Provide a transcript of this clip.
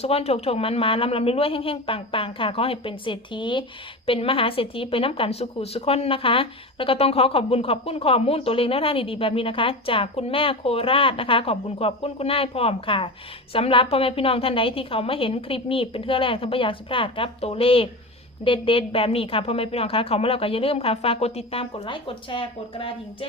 สุขคนโชคโชคมันมาลำลำรวยๆแห้งๆปังๆค่ะขอให้เป็นเศรษฐีเป็นมหาเศรษฐีไปน้ำกันสุขุสุขคนนะคะ แล้วก็ต้องขอขอบบุญขอบคุณข้อมูลตัวเลขแนวทางดีๆแบบนี้นะคะ จากคุณแม่โคราชนะคะ ขอบบุญขอบคุณคุณนายพร้อมค่ะสำหรับพ่อแม่พี่น้องท่านใดที่เขามาเห็นคลิปนี้เป็นเทื่อแรกท่านบ่อยากสิพลาดกับตัวเลข เด็ดๆแบบนี้ค่ะพ่อแม่พี่น้องคะเขามาแล้วก็อย่าลืมค่ะฝากกดติดตามกดไลค์กดแชร์กดกระดิ่งแจ้ง